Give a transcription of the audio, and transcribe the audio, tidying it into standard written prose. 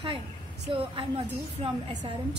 Hi, so I'm Madhu from SRM.